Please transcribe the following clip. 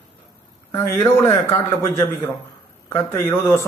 நாங்கள் இரவுல காட்டில் போய் ஜெபிக்கிறோம். கர்த்தர் 20 வருஷம்.